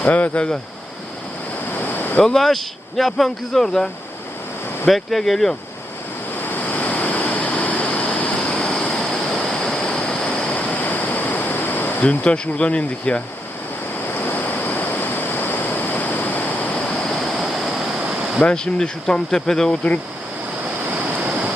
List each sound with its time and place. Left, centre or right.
0.0 s speech: left
1.7 s waves: left
2.2 s speech: centre
4.9 s speech: centre
6.4 s vehicle: left; by 9.1 s centre
9.4 s waves: centre
10.5 s a sound: left
12.2 s speech: left
14.1 s waves: left
16.9 s waves: centre
18.4 s speech: centre
19.7 s speech: left